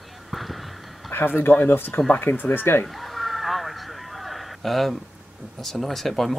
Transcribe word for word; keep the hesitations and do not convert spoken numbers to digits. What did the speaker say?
Have they got enough to come back into this game? Um, that's a nice hit by